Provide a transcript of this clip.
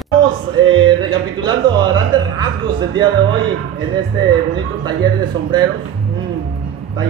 Estamos recapitulando a grandes rasgos el día de hoy en este bonito taller de sombreros, un taller.